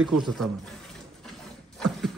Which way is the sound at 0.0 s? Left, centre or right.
Centre.